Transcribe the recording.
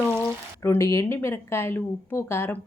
2 ఎండు మిరపకాయలు, ఉప్పు, కారం.